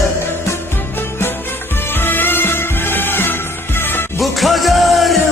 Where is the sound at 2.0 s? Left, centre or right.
Left.